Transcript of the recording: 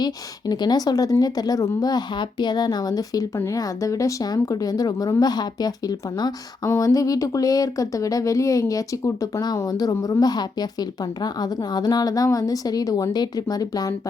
எனக்கு என்ன சொல்கிறதுனே தெரில. ரொம்ப ஹாப்பியாக தான் நான் வந்து ஃபீல் பண்ணேன். அதை விட ஷாம் குட்டி வந்து ரொம்ப ரொம்ப ஹாப்பியாக ஃபீல் பண்ணான். அவன் வந்து வீட்டுக்குள்ளேயே இருக்கிறத விட வெளியே எங்கேயாச்சும் கூப்பிட்டு போனால் அவன் வந்து ரொம்ப ரொம்ப ஹாப்பியாக ஃபீல் பண்ணுறான். அதனால தான் வந்து சரி இது one day trip மாதிரி பிளான்.